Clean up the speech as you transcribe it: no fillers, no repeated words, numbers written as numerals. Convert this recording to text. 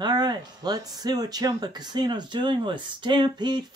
Alright, let's see what Chumba Casino's doing with Stampede.